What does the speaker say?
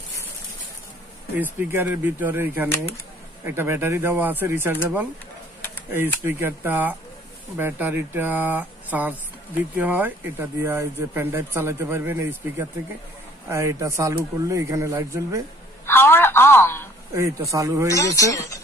এই স্পিকারের ভিতরে এখানে একটা ব্যাটারি দেওয়া আছে, রিচার্জেবল। এই স্পিকারটা ব্যাটারিটা চার্জ দিতে হয়, এটা দিয়ে এই যে পেন ড্রাইভ চালাইতে পারবেন এই স্পিকার থেকে। এটা চালু করলে এখানে লাইট জ্বলবে। এইটা চালু হয়ে গেছে।